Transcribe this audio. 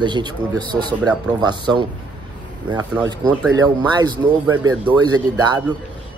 A gente conversou sobre a aprovação, né? Afinal de contas, ele é o mais novo EB2 NIW.